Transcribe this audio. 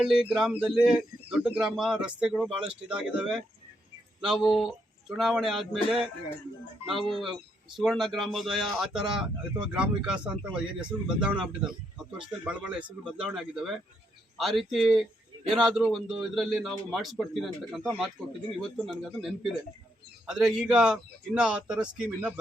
ಹಳ್ಳಿ ಗ್ರಾಮದಲ್ಲಿ ದೊಡ್ಡ ಗ್ರಾಮ, ರಸ್ತೆಗಳು ಭಾಳಷ್ಟು ಇದಾಗಿದ್ದಾವೆ. ನಾವು ಚುನಾವಣೆ ಆದಮೇಲೆ ನಾವು ಸುವರ್ಣ ಗ್ರಾಮೋದಯ ಆ ಥರ ಅಥವಾ ಗ್ರಾಮ ವಿಕಾಸ ಅಂತ ಏನು ಹೆಸರು ಬದಲಾವಣೆ ಆಗ್ಬಿಟ್ಟಿದ್ದಾವೆ. 10 ವರ್ಷದಲ್ಲಿ ಭಾಳ ಭಾಳ ಹೆಸರು ಬದಲಾವಣೆ ಆಗಿದ್ದಾವೆ. ಆ ರೀತಿ ಏನಾದರೂ ಒಂದು ಇದರಲ್ಲಿ ನಾವು ಮಾಡಿಸ್ಕೊಡ್ತೀನಿ ಅಂತಕ್ಕಂಥ ಮಾತು ಕೊಟ್ಟಿದ್ದೀನಿ. ಇವತ್ತು ನನಗೆ ಅದು ನೆನಪಿದೆ. ಆದರೆ ಈಗ ಇನ್ನೂ ಆ ಥರ ಸ್ಕೀಮ್ ಇನ್ನೂ.